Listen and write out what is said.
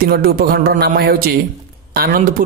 ତିନୋଟି ଉପଖଣ୍ଡର ନାମ ହେଉଛି ଆନନ୍ଦପୁର।